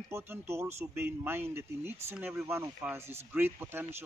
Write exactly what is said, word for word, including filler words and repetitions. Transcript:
Important to also bear in mind that in each and every one of us is great potential.